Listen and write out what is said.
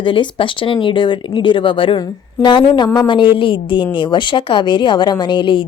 ಸ್ಪಷ್ಟನೆ ನೀಡಿರುವ ವರುಣ್, ನಾನು ನಮ್ಮ ಮನೆಯಲ್ಲಿ ಇದ್ದೀನಿ, ವರ್ಷ ಕಾವೇರಿ ಅವರ ಮನೆಯಲ್ಲಿ.